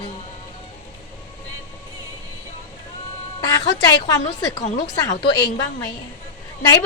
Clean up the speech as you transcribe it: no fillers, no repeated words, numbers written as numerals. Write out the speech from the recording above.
ตาเข้าใจความรู้สึกของลูกสาวตัวเองบ้างไหม ไหน